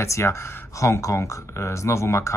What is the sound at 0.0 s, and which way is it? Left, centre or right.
Speech, left.